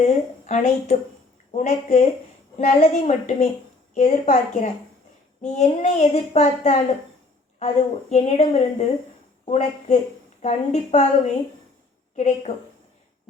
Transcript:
அனைத்தும் உனக்கு நல்லதை மட்டுமே எதிர்பார்க்கிறாய். நீ என்ன எதிர்பார்த்தாலும் அது என்னிடமிருந்து உனக்கு கண்டிப்பாகவே கிடைக்கும்.